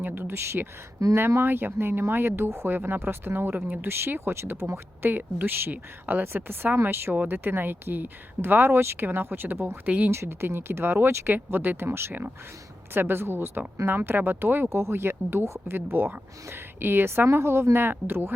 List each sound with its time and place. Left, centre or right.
0.0 s speech: right
1.0 s speech: right
1.4 s speech: right
3.8 s speech: right
5.0 s speech: right
9.8 s speech: right
10.1 s speech: right
11.3 s speech: right
14.7 s speech: right